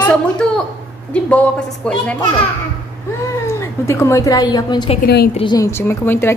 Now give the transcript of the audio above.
Eu sou muito de boa com essas coisas, né, mamãe? Não tem como eu entrar aí. Onde quer que eu entre, gente? Como é que eu vou entrar